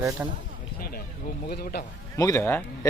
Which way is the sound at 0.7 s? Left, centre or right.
Left.